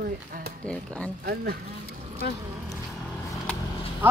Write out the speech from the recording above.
Kuan.